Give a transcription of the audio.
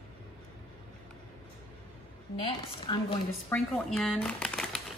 Next, I'm going to sprinkle in